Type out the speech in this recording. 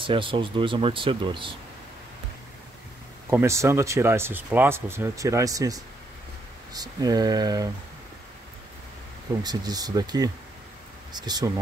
Acesso aos dois amortecedores. Começando a tirar esses plásticos, você vai tirar esses, como que se diz isso daqui? Esqueci o nome.